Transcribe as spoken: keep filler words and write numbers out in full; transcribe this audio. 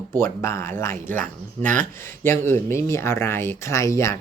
ปวดบ่าไหล่หลังนะ อย่างอื่นไม่มีอะไรใครอยาก